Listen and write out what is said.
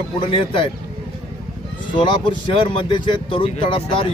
पुढे नेत आहेत. सोलापूर शहरमध्येचे तरुण तडफदार.